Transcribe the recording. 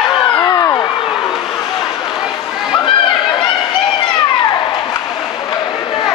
Oh.